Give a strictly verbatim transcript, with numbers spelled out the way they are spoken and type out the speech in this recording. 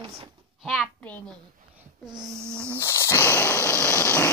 Happening.